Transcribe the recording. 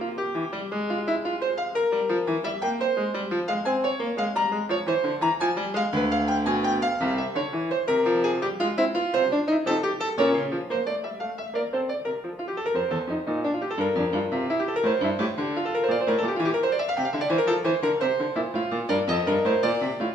(no speech)